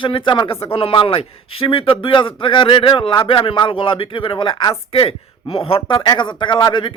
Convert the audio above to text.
নিচে আমার কাছে কোনো মাল নাই। সীমিত 2000 টাকা রেটে লাভে আমি মালগুলা বিক্রি করে বলে আজকে হঠাৎ 1000 টাকা লাভে বিক্রি।